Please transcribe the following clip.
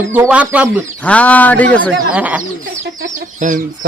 হ্যাঁ, ঠিক আছে।